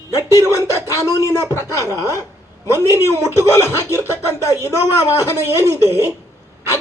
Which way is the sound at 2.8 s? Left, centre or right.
Right.